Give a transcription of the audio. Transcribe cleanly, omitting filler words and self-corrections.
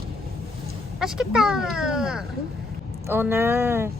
맛있겠다. 오늘.